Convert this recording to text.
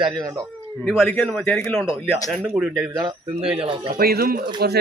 കണ്ടോ? നീ വലിക്കാൻ ചേരിക്കലുണ്ടോ? ഇല്ല, രണ്ടും കൂടി ഉണ്ട്. ഇതാണ് തിന്നു കഴിഞ്ഞാൽ അവസ്ഥ. അപ്പൊ ഇതും കുറച്ച്.